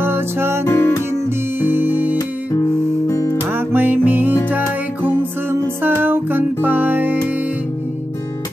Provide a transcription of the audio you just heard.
ฉันยินดี หากไม่มีใจคงซึมเศร้ากันไป